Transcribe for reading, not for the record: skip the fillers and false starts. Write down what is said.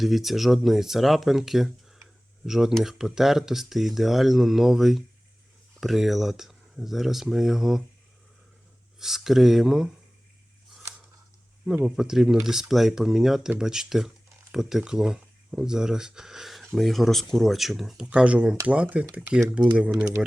Дивіться, жодної царапинки, жодних потертостей, ідеально новий прилад. Зараз ми його вскриємо. Ну, бо потрібно дисплей поміняти, бачите, потекло. От зараз ми його розкурочимо. Покажу вам плати, такі, як були вони в.